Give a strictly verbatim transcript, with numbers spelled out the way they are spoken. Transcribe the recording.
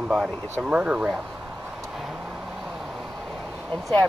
It's a murder rap. And Sarah.